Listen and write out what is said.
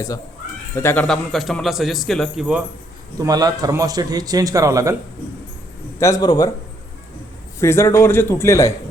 तर त्याकरता आपण कस्टमरला सजेस्ट केलं की बुवा तुम्हाला थर्मॉस्टेट हे चेंज करावं लागेल. त्याचबरोबर फ्रीझर डोअर जे तुटलेलं आहे.